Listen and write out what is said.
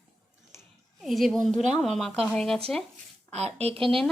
এই যে বন্ধুরা, আমার মাখা হয়ে গেছে। আর এখানে না।